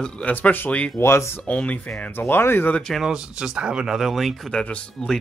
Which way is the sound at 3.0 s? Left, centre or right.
Centre.